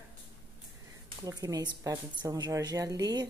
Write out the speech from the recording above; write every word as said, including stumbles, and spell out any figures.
Coloquei minha espada de São Jorge ali.